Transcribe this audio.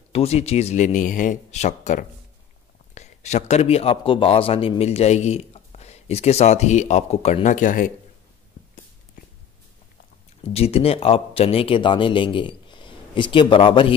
दूसरी चीज़ लेनी है शक्कर। शक्कर भी आपको बआसानी मिल जाएगी। इसके साथ ही आपको करना क्या है, जितने आप चने के दाने लेंगे इसके बराबर ही।